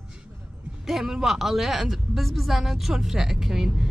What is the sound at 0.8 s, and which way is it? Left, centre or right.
A woman's voice, centre.